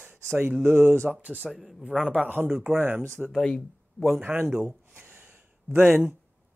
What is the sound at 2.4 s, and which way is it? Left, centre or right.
Speech, right.